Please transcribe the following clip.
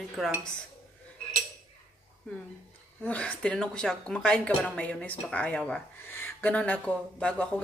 Grams. Tinanong ko siya, kumakain ka ba ng mayonnaise? Baka ayaw ah. Ganon ako. Bago ako